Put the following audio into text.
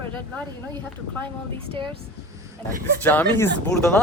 A dead body, you have to climb all these stairs. This cami is burada.